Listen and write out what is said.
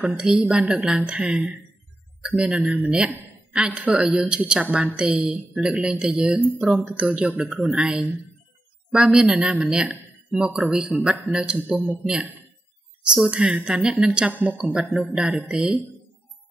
គន្ធីបានលើកឡើងថា គ្មាននរណាម្នាក់អាចធ្វើឲ្យយើងឈឺចាប់បានទេ លើកលែងតែយើងព្រមទទួលយកដោយខ្លួនឯង។ បើមាននរណាម្នាក់មកគ្រវីកាំបិតនៅចំពោះមុខអ្នក សួរថាតើអ្នកនឹងចាប់មុខកាំបិតនោះដែរឬទេ?